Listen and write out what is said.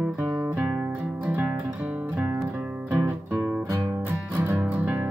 (no speech)